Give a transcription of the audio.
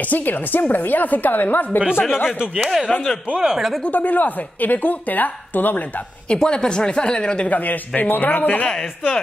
Sí, que lo de siempre, ya lo hace cada vez más. Pero si es lo que tú quieres, Android puro. Pero BQ también lo hace. Y BQ te da tu doble tap. Y puedes personalizar el de notificaciones. Y Motorola no te da esto.